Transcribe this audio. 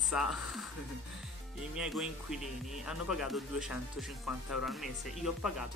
I miei coinquilini hanno pagato 250 euro al mese, io ho pagato